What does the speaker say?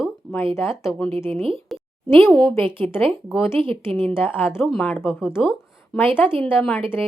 ಮೈದಾ ತಗೊಂಡಿದ್ದೀನಿ. ನೀವು ಬೇಕಿದ್ದರೆ ಗೋಧಿ ಹಿಟ್ಟಿನಿಂದ ಆದರೂ ಮಾಡಬಹುದು. ಮೈದಾದಿಂದ ಮಾಡಿದರೆ.